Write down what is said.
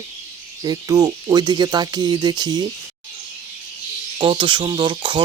একটু ওইদিকে তাকিয়ে দেখি কত সুন্দর।